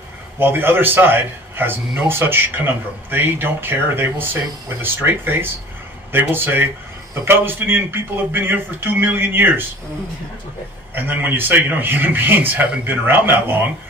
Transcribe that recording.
While the other side has no such conundrum. They don't care. They will say with a straight face, they will say, the Palestinian people have been here for 2 million years. And then when you say, you know, human beings haven't been around that long,